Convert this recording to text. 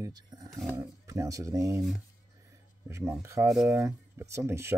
Pronounce his name. There's Moncada. Got something shiny.